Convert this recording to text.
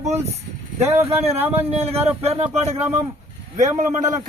bulls Devagani Ramanjaneyulu గారు, పేర్నపాడు గ్రామం, వేముల మండలం,